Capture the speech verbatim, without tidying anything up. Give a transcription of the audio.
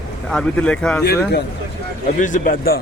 আরবিতে লেখা আছে।